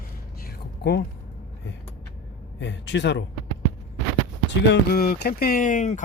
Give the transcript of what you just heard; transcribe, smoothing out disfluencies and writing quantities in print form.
꽂고, 예, G사로. 지금 그 캠핑.